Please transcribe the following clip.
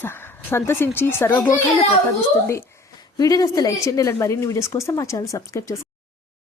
సంతసించి సర్వభోగాలు ప్రసాదిస్తుంది. వీడియో నచ్చితే లైక్ చేయండి. ఇలాంటి మరిన్ని వీడియోస్ కోసం మా ఛానల్ సబ్స్క్రైబ్ చేసుకోండి.